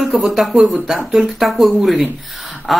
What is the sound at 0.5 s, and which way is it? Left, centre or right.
Speech, centre.